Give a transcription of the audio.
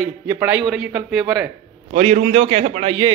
ये पढ़ाई हो रही है, कल पेपर है। और ये रूम देखो कैसे पढ़ाई है।